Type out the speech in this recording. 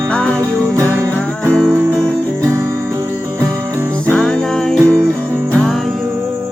Tayo na nga. Sana'y tayo.